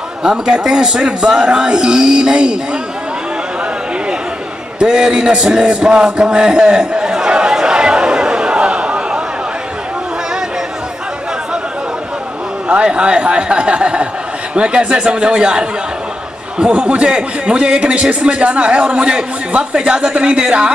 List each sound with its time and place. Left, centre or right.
0.2 s a man's voice: centre
4.7 s music: centre
12.6 s a man's voice: right